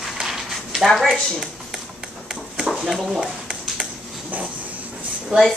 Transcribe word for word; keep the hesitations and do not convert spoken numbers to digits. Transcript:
Direction number one. Place.